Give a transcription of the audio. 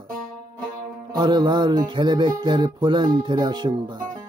Arılar, kelebekler polen telaşında.